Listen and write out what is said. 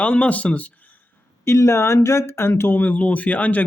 Almazsınız. İlla ancak en tuğmidû fi, ancak.